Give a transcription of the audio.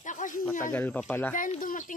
Matagal pa pala. Dumating.